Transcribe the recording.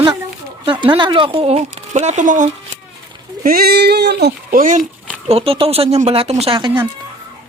Nanalo ako, oh. Balato mo, oh. Eh, yun, oh. Oh, yun. Oh, 2,000 yan. Balato mo sa akin yan.